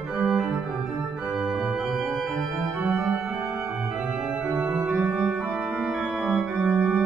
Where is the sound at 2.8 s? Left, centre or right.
Right.